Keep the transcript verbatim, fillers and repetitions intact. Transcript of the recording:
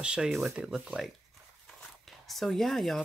I'll show you what they look like. So yeah, y'all.